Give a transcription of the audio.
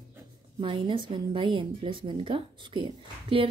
Minus 1 by n plus 1 का square. Clear.